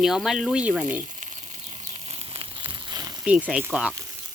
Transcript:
เหนียวมาลุยวันนี้ ปิ้งใส่กรอก